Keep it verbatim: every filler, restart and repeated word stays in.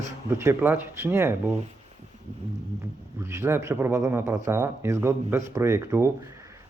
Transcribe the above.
Docieplać, czy nie, bo źle przeprowadzona praca, niezgodna, bez projektu,